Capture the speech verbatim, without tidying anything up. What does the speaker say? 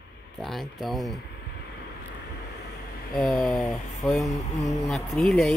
Tá, então uh, foi um, uma trilha aí.